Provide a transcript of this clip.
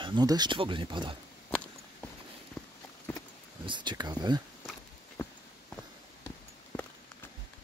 No deszcz w ogóle nie pada. To jest ciekawe.